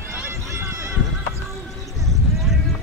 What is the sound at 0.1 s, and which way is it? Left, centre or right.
Run, right.